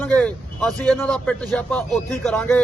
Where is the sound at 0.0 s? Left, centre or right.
Centre.